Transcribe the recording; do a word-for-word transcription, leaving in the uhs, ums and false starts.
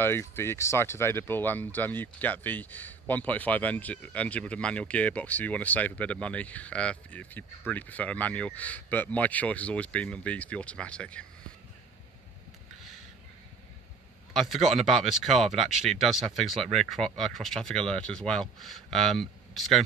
The Excite available, and um, you get the one point five engine, engine with a manual gearbox if you want to save a bit of money, uh, if you really prefer a manual. But my choice has always been on these, the automatic. I've forgotten about this car, but actually it does have things like rear cro- uh, cross traffic alert as well. Um, just going